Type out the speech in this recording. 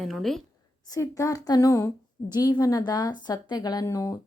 ನೋಡಿ, ಸಿದ್ಧಾರ್ಥನು ಜೀವನದ ಸತ್ಯಗಳನ್ನು.